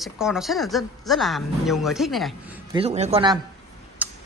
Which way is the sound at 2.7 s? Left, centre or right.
Centre.